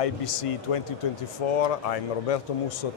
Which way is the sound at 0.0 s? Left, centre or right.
Left.